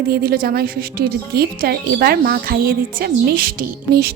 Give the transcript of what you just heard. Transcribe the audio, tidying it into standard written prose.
দিয়ে দিল জামাই ষষ্ঠীর গিফট, আর এবার মা খাইয়ে দিচ্ছে মিষ্টি। মিষ্টি।